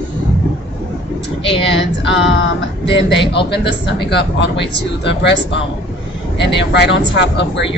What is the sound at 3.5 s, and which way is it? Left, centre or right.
Speech, left.